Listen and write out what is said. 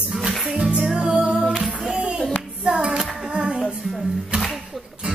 We do inside.